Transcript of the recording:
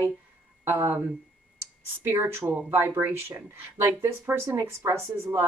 spiritual vibration. Like, this person expresses love.